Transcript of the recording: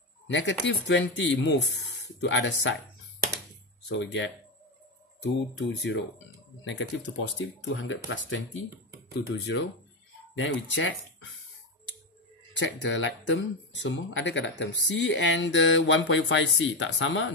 Negative 20 move to other side. So we get 220. Negative to positive, 200 plus 20, 220. Then we check the like term semua. Ada ke like term? C and the 1.5C tak sama.